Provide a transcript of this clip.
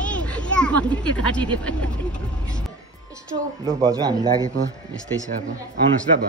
लु भाउजू, हामी लागेको यस्तै छ अब। आउनुहोस् ल।